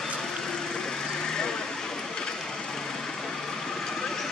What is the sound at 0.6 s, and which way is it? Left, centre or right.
Vehicle, left.